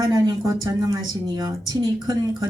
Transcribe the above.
하나님 곧 전능하시니요 친히 큰.